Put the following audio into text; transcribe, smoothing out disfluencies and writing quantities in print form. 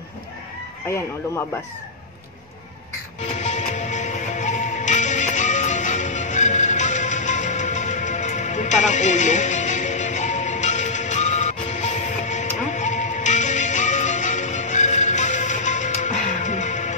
Ayan, oh, lumabas. Yung parang ulo. Ah.